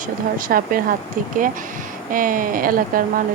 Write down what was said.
বিষধর সাপের হাত থেকে এলাকার মানুষ।